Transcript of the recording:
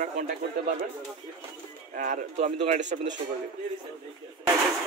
Contact করতে পারবেন। আর তো আমি দোকানের অ্যাড্রেসটা আপনাদের শো করে দেবো।